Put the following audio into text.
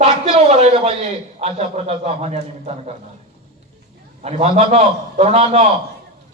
ताकदीनं उभं राहिलं पाहिजे, अशा प्रकारचं आव्हान या निमित्तानं करणार आहे. आणि बांधवांनो, तरुणांनो.